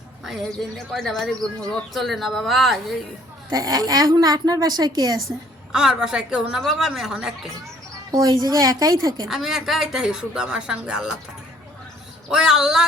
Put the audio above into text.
এই জন্য কয়টা বাড়ি ঘুরবো, রোদ চলে না বাবা। এই তা এখন আপনার বাসায় কে আছে? আমার বাসায় কেউ না বাবা, আমি এখন একলাই। ও, এই জায়গায় একাই থাকেন? আমি একাই থাকি, শুধু আমার সঙ্গে আল্লাহ থাকে। ওই আল্লাহ।